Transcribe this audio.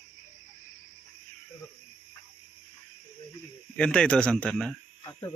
ಎಂತಾಯ್ತು ವಸಂತಣ್ಣ?